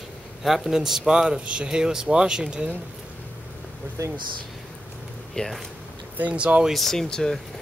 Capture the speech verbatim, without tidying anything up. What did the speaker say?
Happening spot of Chehalis, Washington, where things Yeah. things always seem to.